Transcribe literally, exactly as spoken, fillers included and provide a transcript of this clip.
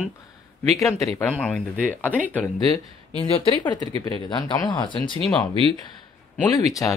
விக்ரம் திரைப்படம் அமைந்தது. அதனைத் தொடர்ந்து இந்த திரைப்படத்திற்கு பிறகுதான் கமல்ஹாசன் சினிமாவில் முழுவீச்சாக.